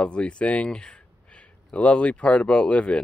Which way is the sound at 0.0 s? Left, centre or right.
Centre.